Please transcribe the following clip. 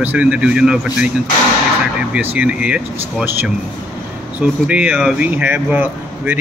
Professor in the Division of Veterinary Clinical at MVSc and AH, SKUAST Jammu. So today we have a very